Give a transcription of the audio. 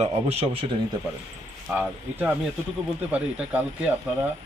অবশ্যই অবশ্যই এটা নিতে পারেন। আর এটা আমি এতটুকু বলতে পারি, এটা কালকে আপনারা